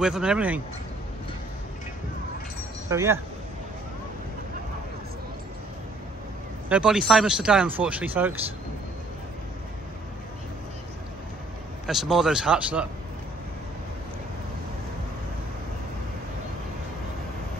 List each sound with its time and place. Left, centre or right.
0.0 s speech: centre
2.9 s speech: centre
6.7 s speech: centre
11.8 s speech: centre